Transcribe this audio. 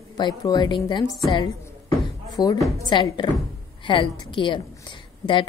By providing them food, shelter, health care. That